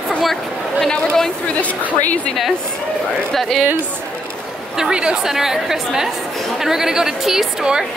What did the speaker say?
From work, and now we're going through this craziness that is the Rideau Centre at Christmas, and we're gonna go to Tea Store.